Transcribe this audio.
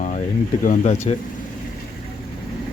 எண்டுக்கு வந்தாச்சு.